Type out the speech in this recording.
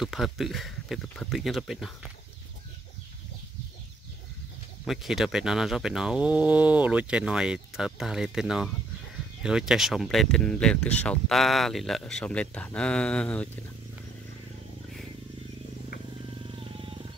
Tụ phở tự, peb tus phở tự nyob rau pem no. Muab khi rau pem no no, zaub pem no, lub caij no txawv tag li tej no. Yog lub caij sau nplej, tej nplej twb sau tag li lawm, sau nplej tag na. Lub caij no.